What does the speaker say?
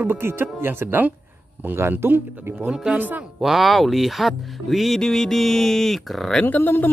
Bekicot yang sedang menggantung di pohon pisang. Wow, lihat. Widih, widih, keren kan teman-teman?